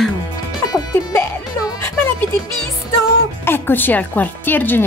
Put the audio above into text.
Ma quanto è bello! Ma l'avete visto? Eccoci al quartier generale.